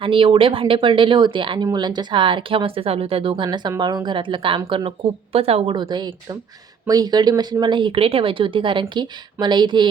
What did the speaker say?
आणि एवढे भांडे पडलेले होते आणि मुलांच्या सारख्या मस्त्या चालू होत्या. दोघांना सांभाळून घरातलं काम करणं खूपच अवघड होतं एकदम. मग इकडली मशीन मला इकडे ठेवायची होती, कारण की मला इथे.